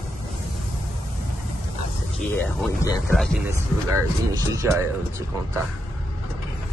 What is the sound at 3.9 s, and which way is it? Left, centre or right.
Speech, centre.